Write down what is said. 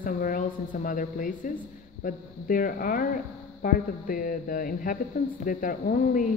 Somewhere else in some other places, but there are part of the inhabitants that are only